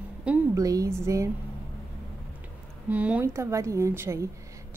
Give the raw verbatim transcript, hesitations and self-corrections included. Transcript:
Um blazer, muita variante aí.